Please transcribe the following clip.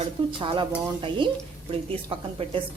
చాలా బాగుంటాయి. ఇప్పుడు ఇది తీసి పక్కన పెట్టేసి.